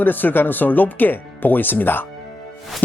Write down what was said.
했을 가능성을 높게 보고 있습니다.